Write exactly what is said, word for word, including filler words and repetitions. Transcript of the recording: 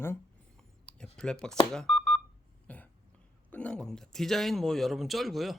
예, 블랙박스가 예, 끝난 겁니다. 디자인 뭐 여러분 쩔고요.